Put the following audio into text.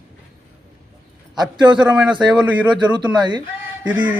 అత్యవసరమైన సేవలు ఈరోజు జరుగుతున్నాయి. ఇది.